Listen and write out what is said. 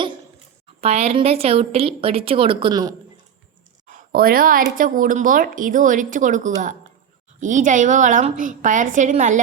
പയറിന്റെ ചുവട്ടിൽ ഒഴിച്ചു കൊടുക്കുന്നു. ഓരോ ആഴ്ച കൂടുമ്പോൾ ഇത് ഒഴിച്ചു കൊടുക്കുക. ഈ ജൈവവളം പയർ ചെടി നല്ല.